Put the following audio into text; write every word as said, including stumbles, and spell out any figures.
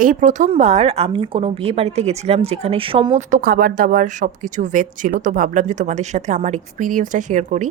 এই প্রথমবার আমি কোনো বিয়ে বাড়িতে গেছিলাম যেখানে সমস্ত খাবার দাবার সব কিছু ভেজ ছিল। তো ভাবলাম যে তোমাদের সাথে আমার এক্সপিরিয়েন্সটা শেয়ার করি।